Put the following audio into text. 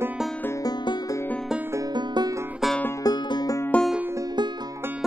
(no speech)